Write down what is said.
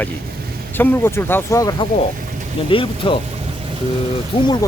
천물고추를 다 수확을 하고 이제 내일부터 그 두물고추.